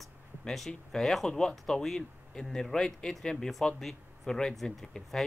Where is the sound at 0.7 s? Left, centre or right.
Centre.